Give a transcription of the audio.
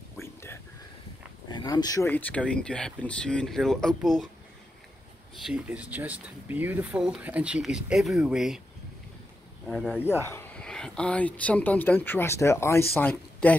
Winter. And I'm sure it's going to happen soon. Little Opal, she is just beautiful and she is everywhere. And yeah, I sometimes don't trust her eyesight that